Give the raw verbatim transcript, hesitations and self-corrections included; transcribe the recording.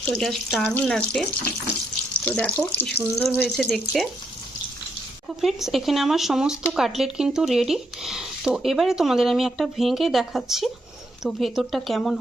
তো জাস্ট দারুণ লাগবে। তো দেখো কি সুন্দর হয়েছে দেখতে। দেখো ফ্রেন্ডস, এখানে আমার সমস্ত কাটলেট কিন্তু রেডি। তো এবারে তোমাদের আমি একটা ভেঙে দেখাচ্ছি তো ভেতরটা কেমন।